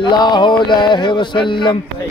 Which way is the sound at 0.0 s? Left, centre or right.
Left.